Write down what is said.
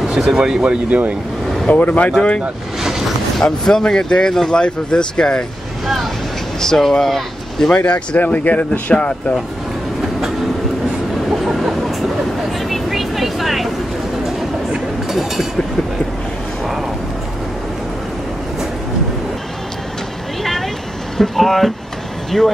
She said, "What are you doing?" Oh, what am I doing? I'm filming a day in the life of this guy. Oh. So you might accidentally get in the shot, though. It's gonna be 325. Wow. What are you having? Do you